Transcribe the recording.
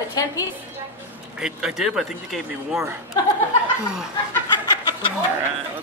A 10 piece? I did, but I think they gave me more. Alright.